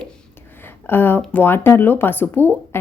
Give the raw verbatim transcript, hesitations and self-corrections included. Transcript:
వాటర్లో పసుపు.